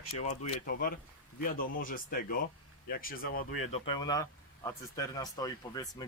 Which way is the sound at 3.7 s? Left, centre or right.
Centre.